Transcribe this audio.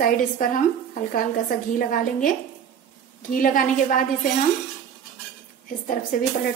Side इस पर हम हल्का हल्का सा घी लगा लेंगे। घी लगाने के बाद इसे हम इस तरफ से भी पलट।